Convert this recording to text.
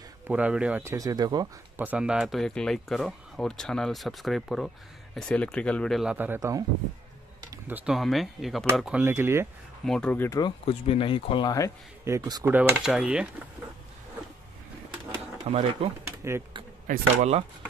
पूरा वीडियो अच्छे से देखो, पसंद आया तो एक लाइक करो और चैनल सब्सक्राइब करो। ऐसे इलेक्ट्रिकल वीडियो लाता रहता हूँ। दोस्तों, हमें ये कपलर खोलने के लिए मोटर गिटर कुछ भी नहीं खोलना है। एक स्क्रू ड्राइवर चाहिए हमारे को, एक ऐसा वाला।